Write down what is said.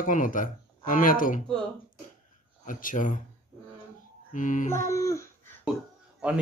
कौन होता है, हम या तुम? अच्छा। और।